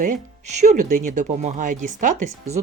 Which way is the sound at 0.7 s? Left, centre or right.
Right.